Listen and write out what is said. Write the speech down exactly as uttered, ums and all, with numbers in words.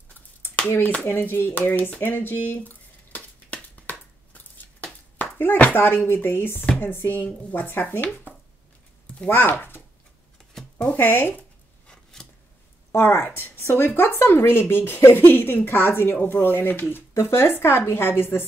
Aries energy, Aries energy. I feel like starting with these and seeing what's happening. Wow. Okay. All right. So we've got some really big heavy hitting cards in your overall energy. The first card we have is the